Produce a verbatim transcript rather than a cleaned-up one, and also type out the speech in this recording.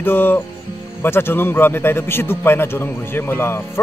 Etu bacha jonom kura tai toh bishi dukh pai na jonom kurise moi la.